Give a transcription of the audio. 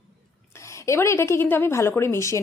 এবারে এটাকে কিন্তু আমি ভালো করে মিশিয়ে।